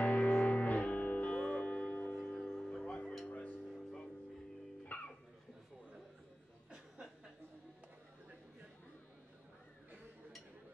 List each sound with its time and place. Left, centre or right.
0.0 s music: left
2.5 s music: centre
3.6 s music: centre
4.8 s music: left